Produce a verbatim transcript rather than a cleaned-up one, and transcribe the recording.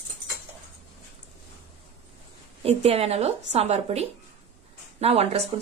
இதுக்கு தேவையான அளவு சாம்பார் பொடி நான் ஒன்றரை ஸ்பூன்.